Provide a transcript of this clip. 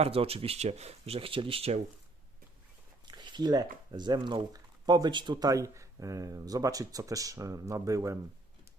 Bardzo oczywiście, że chcieliście chwilę ze mną pobyć tutaj, zobaczyć, co też nabyłem.